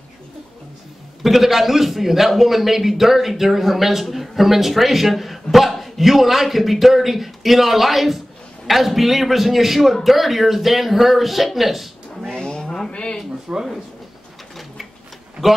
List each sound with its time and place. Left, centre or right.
1.2 s a man's voice: centre
12.4 s vehicle: left
12.9 s a sound: left
13.5 s speech: right